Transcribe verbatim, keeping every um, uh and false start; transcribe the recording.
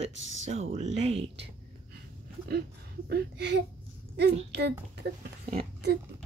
It's so late. Yeah.